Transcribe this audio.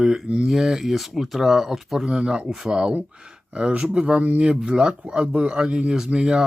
Nie jest ultra odporny na UV, żeby wam nie blakł albo ani nie zmienia.